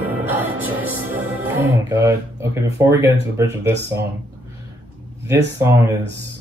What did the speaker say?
Oh my god. Okay, before we get into the bridge of this song is.